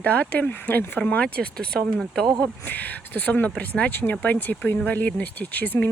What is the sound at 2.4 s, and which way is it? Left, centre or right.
Speech, left.